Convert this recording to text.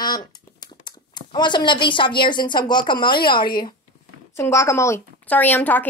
I want some lovely Xavier's and some guacamole. Some guacamole. Sorry, I'm talking.